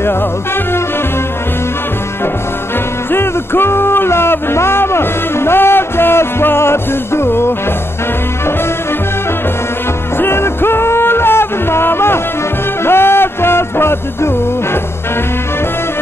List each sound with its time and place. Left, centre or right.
3.1 s music: left
10.1 s music: left